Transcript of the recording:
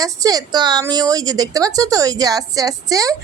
আসছে। তো আমি ওই যে দেখতে পাচ্ছ তো, ওই যে আসছে আসছে।